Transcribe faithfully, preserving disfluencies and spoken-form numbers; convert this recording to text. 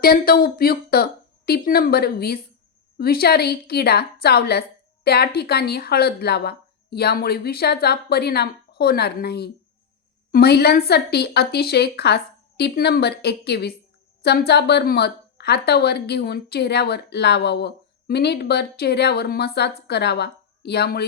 अत्यंत उपयुक्त टीप नंबर वीस, विषारी किडा चावल्यास त्या ठिकाणी हळद लावा, यामुळे विषाचा परिणाम होणार नाही. महिलांसाठी अतिशय खास टीप नंबर एकवीस, चमचाभर मध हातावर घेऊन चेहऱ्यावर लावावं. मिनिटभर चेहऱ्यावर मसाज करावा, यामुळे.